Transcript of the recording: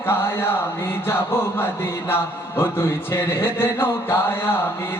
আমি যাব মদিনা, ও তুই ছেড়ে দে নৌকায় আমি।